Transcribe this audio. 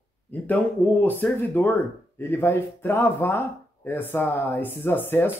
Então o servidor ele vai travar esses acessos.